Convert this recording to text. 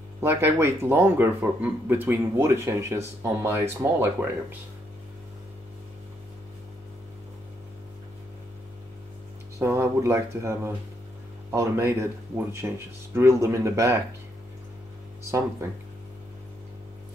Like I wait longer for between water changes on my small aquariums. So I would like to have a automated water changes. Drill them in the back. Something.